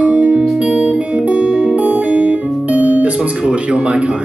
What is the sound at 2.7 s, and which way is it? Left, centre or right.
Guitar, right.